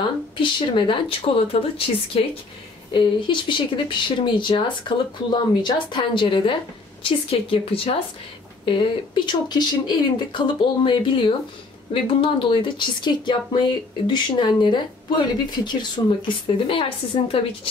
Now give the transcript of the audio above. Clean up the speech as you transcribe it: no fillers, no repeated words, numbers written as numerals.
Pişirmeden çikolatalı cheesecake. Hiçbir şekilde pişirmeyeceğiz. Kalıp kullanmayacağız. Tencerede cheesecake yapacağız. Birçok kişinin evinde kalıp olmayabiliyor. Ve bundan dolayı da cheesecake yapmayı düşünenlere böyle bir fikir sunmak istedim. Eğer sizin tabii ki